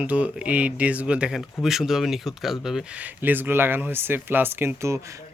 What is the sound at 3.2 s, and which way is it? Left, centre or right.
Speech, right.